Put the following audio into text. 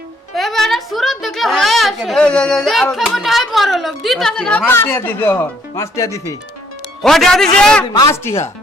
এবারে সুরত দেখলে হয় আসে। দেখে মনে হয় বড় লোক দিতাছে না। 5 টাকা দিছে হন, 5 টাকা দিছে। কয়টা দিছে? 5 টাকা।